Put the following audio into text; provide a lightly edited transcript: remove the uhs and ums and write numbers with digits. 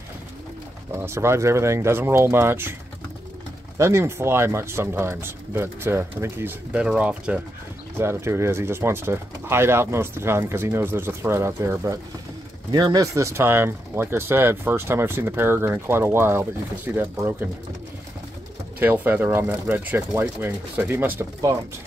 Survives everything, doesn't roll much. Doesn't even fly much sometimes, but I think he's better off to, his attitude is he just wants to hide out most of the time because he knows there's a threat out there. But near miss this time, like I said, first time I've seen the peregrine in quite a while, but you can see that broken tail feather on that red chick white wing. So he must have bumped.